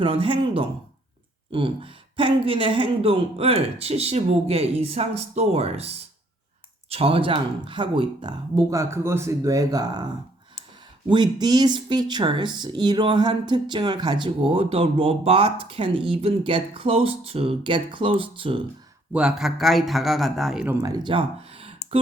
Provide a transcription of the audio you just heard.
그런 행동, 펭귄의 행동을 75개 이상 stores, 저장하고 있다. 뭐가? 그것의 뇌가. With these features, 이러한 특징을 가지고 the robot can even get close to, get close to 뭐야, 가까이 다가가다 이런 말이죠.